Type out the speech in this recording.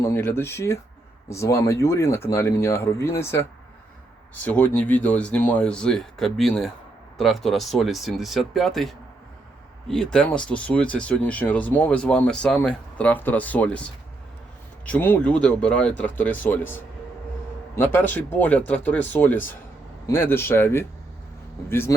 Шановні глядачі, з вами Юрій на каналі Мініагро Вінниця. Сьогодні відео знімаю з кабіни трактора Solis 75. І тема стосується сьогоднішньої розмови з вами саме трактора Solis. Чому люди обирають трактори Solis? На перший погляд, трактори Solis не дешеві. Візьмемо